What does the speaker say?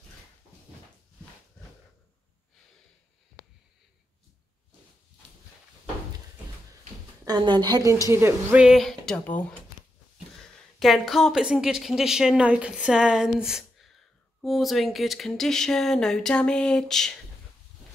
And then heading to the rear double. Again, carpet's in good condition, no concerns. Walls are in good condition, no damage.